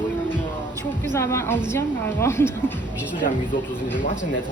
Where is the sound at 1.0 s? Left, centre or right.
Centre.